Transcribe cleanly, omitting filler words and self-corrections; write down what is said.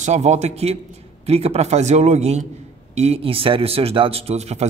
Só volta aqui, clica para fazer o login e insere os seus dados todos para fazer.